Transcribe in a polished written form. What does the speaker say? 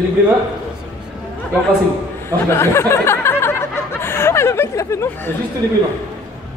Levez les mains et embrassez-vous. Non, je rigole. Ah, le mec il a fait non. Juste les mains.